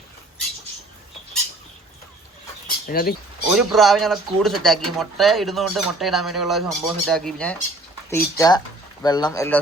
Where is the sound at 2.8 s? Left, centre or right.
Left.